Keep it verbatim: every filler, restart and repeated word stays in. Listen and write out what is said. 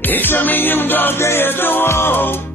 It's a me dog day at the wall.